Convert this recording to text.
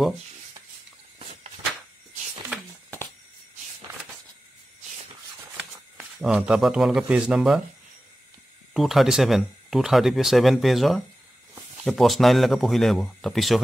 তাৰপৰা তোমালোকে page number 237, 237 পেজৰ এই প্ৰশ্নাৱলীলৈকে পঢ়িলে হ'ব। তাৰ পিছৰ।